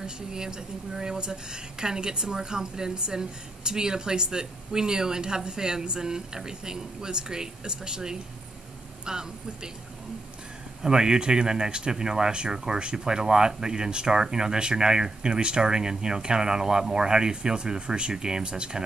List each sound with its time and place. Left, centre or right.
0.0 s a woman's voice: centre
10.8 s a woman's voice: centre